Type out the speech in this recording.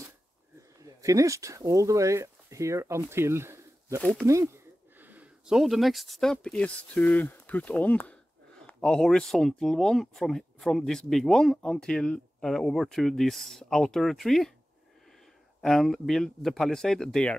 Finished all the way here until the opening. So the next step is to put on a horizontal one from this big one until over to this outer tree and build the palisade there.